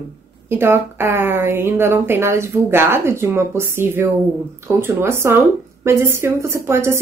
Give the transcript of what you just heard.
Então, ainda não tem nada divulgado de uma possível continuação, mas esse filme você pode assistir.